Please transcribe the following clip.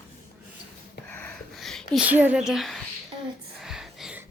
İşe yaradı. Evet.